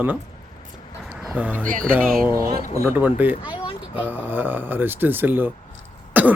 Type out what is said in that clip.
ఇక్కడ ఉన్నటువంటి రెసిడెన్షియల్.